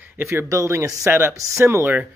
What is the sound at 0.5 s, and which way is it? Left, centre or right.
Speech, right.